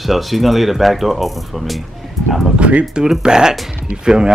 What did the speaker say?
So she's gonna leave the back door open for me. I'm gonna creep through the back. You feel me?